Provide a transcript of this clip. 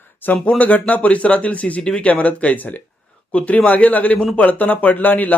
संपूर्ण घटना परिसरातील सीसीटीव्ही कॅमेऱ्यात कैद झाली. कुत्री मागे लागली म्हणून पळताना पडला आणि.